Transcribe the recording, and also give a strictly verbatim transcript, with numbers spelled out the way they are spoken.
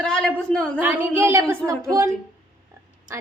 आल्यापासून आणि गेल्यापासून फोन.